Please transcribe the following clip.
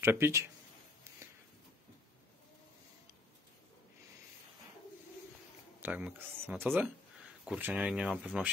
Czepić. Tak, macozę? Kurczę, nie mam pewności.